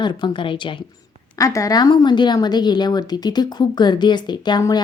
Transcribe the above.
अर्पण करायचे आहे. आता राम मंदिरामध्ये गेल्यावरती तिथे खूप गर्दी असते, त्यामुळे.